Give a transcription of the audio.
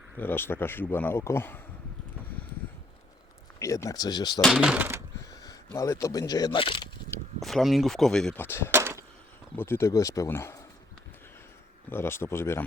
Teraz taka śruba na oko. Jednak coś zostawili. No ale to będzie jednak flamingówkowy wypad, bo tu tego jest pełno. Zaraz to pozbieram.